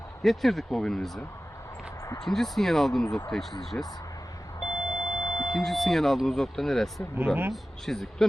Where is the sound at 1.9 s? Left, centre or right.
Left.